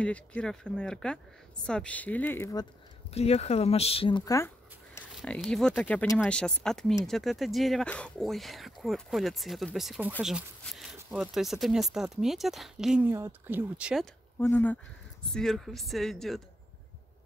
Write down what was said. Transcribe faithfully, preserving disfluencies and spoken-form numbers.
В Кировэнерго сообщили, и вот приехала машинка. Его, так я понимаю, сейчас отметят это дерево. Ой, колется, я тут босиком хожу. Вот, то есть это место отметят, линию отключат. Вон она сверху вся идет.